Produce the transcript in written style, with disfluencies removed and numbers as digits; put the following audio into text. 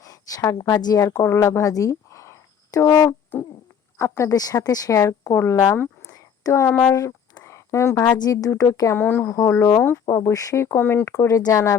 শাক ভাজি আর করলা ভাজি। তো আপনাদের সাথে শেয়ার করলাম। তো আমার ভাজি দুটো কেমন হলো অবশ্যই কমেন্ট করে জানাবেন।